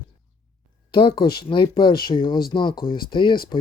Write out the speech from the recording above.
Також найпершою ознакою стає